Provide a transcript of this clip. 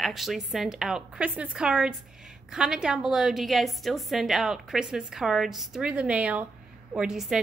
Actually send out Christmas cards. Comment down below, do you guys still send out Christmas cards through the mail, or do you send